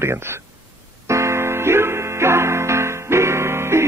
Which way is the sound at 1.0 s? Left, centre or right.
Right.